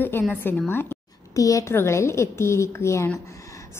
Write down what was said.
എന്ന സിനിമ തിയേറ്ററുകളിൽ എത്തിയിരിക്കുകയാണ്.